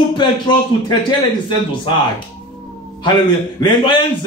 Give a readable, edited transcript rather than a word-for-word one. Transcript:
UPetros uthethelela isenzo sakhe. Haleluya. Le nto ayenze.